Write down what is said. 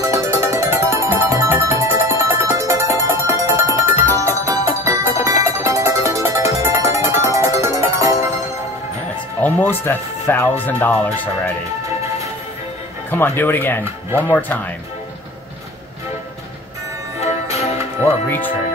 It's almost $1,000 already. Come on, do it again. One more time. Or a retrigger.